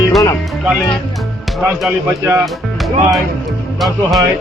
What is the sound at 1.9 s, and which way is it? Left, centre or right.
Speech, right.